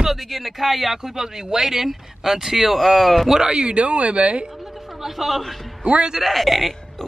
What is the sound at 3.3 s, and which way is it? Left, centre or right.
Speech, right.